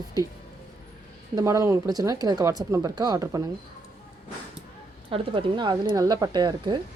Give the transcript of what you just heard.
50. இந்த மாடல் உங்களுக்கு பிடிச்சிருந்தா கீழே இருக்க வாட்ஸ்அப் நம்பருக்கு ஆர்டர் பண்ணுங்கள். அடுத்து பார்த்திங்கன்னா அதுலேயும் நல்ல பட்டையாக இருக்குது.